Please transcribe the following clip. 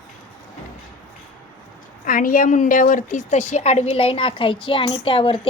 आणि या मुंड्यावरतीच तशी आडवी लाईन आखायची आणि त्यावरती.